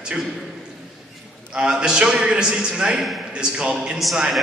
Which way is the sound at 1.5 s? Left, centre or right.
Centre.